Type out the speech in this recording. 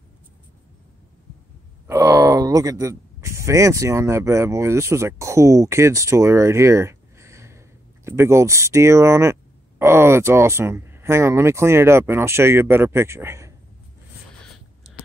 Oh, look at the fancy on that bad boy. This was a cool kid's toy right here. The big old steer on it. Oh, that's awesome. Hang on, let me clean it up and I'll show you a better picture.